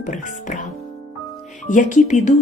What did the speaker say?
Добрих справ, які підуть.